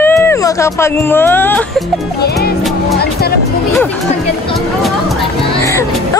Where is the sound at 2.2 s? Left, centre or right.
Left.